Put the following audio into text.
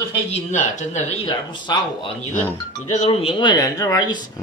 开金呢，真的，这一点不撒谎。你这都是明白人，这玩意儿一。